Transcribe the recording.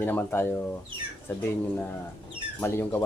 Hindi naman tayo sabihin nyo na mali yung gawa.